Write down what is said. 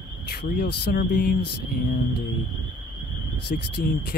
Trio Centerbeams and a 16K